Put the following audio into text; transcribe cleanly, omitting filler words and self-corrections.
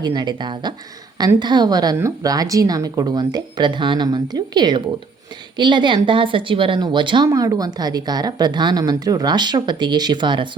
ನಡೆದಾಗ ಅಂತಹವರನ್ನು ರಾಜೀನಾಮೆ ಕೊಡುವಂತೆ ಪ್ರಧಾನಮಂತ್ರಿಯು ಕೇಳಬಹುದು. ಇಲ್ಲದೆ ಅಂತಹ ಸಚಿವರನ್ನು ವಜಾ ಮಾಡುವಂಥ ಅಧಿಕಾರ ಪ್ರಧಾನಮಂತ್ರಿಯು ರಾಷ್ಟ್ರಪತಿಗೆ ಶಿಫಾರಸು.